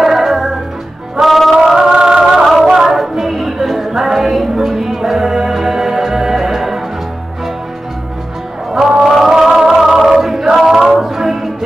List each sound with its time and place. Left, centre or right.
0.0 s music: centre
1.8 s music: centre
8.7 s music: centre
9.1 s a capella: centre